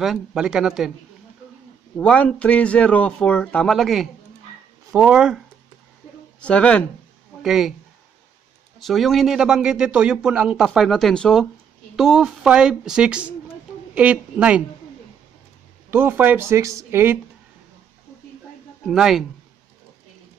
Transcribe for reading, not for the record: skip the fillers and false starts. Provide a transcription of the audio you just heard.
Balikan natin. 1, 3, 0, 4. Tama lagi. 4, 7. Okay. So, yung hindi nabanggit dito, yun po ang top 5 natin. So, 2, 5, 6, 8, 9. 2, 5, 6, 8, 9.